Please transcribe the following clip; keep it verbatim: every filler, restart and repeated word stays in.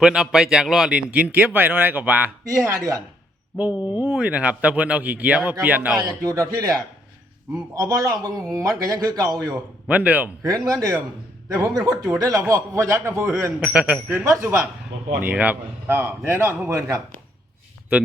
พิ่นเอาไปจากล้อลินกินเก็บไว้เท่าไหร่ก็ว่า ปีห้าเดือน โอ้ยนะครับ แต่เพิ่นเอาขี้เกียจมาเปลี่ยนเอา อยากจูดดอกที่แรกเอามาลองเบิ่งมันก็ยังคือเก่าอยู่ เหมือนเดิม เห็นเหมือนเดิม แต่ผมเป็นคนจูดได้ละพ่อพ่อยักษ์นะผู้อื่นเห็นวัดสุบัง นี่ครับ อ้าวแน่นอนผู้เพิ่นครับ